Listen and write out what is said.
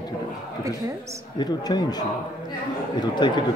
To do. Because? It'll change you. It'll take you to